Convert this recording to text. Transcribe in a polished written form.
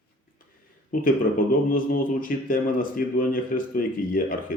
Тут і преподобно знову звучить тема наслідування Христу, який є.